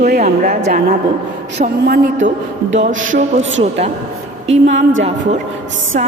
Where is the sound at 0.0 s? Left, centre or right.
Right.